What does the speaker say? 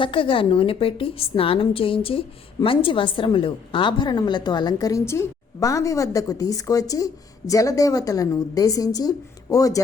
చక్కగా నూనె పెట్టి స్నానం చేయించి మంచి వస్త్రములు ఆభరణములతో అలంకరించి బావి వద్దకు తీసుకువచ్చి జలదేవతలను ఉద్దేశించి, ఓ.